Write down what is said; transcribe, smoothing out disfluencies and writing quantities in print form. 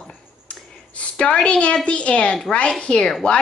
Starting at the end, right here,